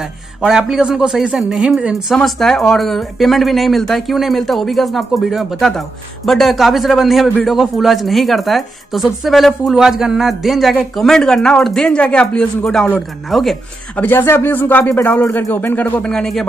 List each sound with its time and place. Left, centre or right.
0.0 s speech: centre